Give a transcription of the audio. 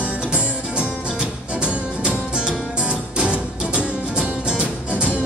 (no speech)